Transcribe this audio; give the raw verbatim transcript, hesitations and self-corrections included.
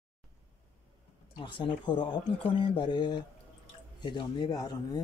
مخزن رو پر آب می‌کنیم برای ادامه برنامه.